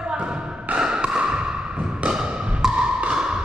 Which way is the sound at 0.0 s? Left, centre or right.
Right.